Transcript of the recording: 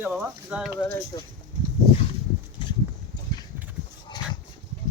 বাবা, যাই বেড়ে এসো।